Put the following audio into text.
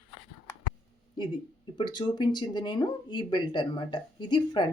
ఇది ఇప్పుడు చూపించింది నేను ఈ బెల్ట్ అనమాట. ఇది ఫ్రంట్.